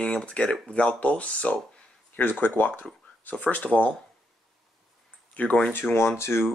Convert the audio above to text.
Being able to get it without those. So here's a quick walkthrough. So first of all, you're going to want to